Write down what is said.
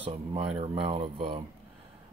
A minor amount of